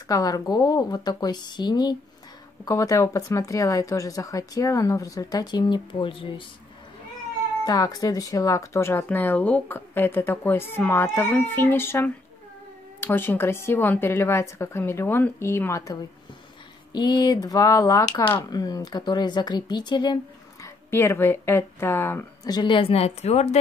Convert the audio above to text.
Color Go, вот такой синий. У кого-то я его подсмотрела и тоже захотела, но в результате им не пользуюсь. Так, следующий лак тоже от Nail Look. Это такой с матовым финишем. Очень красиво, он переливается как хамелеон и матовый. И два лака, которые закрепители. Первый это железная твердая.